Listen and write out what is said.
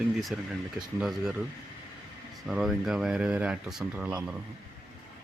తీశారంటండి కృష్ణరాజు గారు. తర్వాత ఇంకా వేరే వేరే యాక్టర్స్ ఉంటారు వాళ్ళందరూ.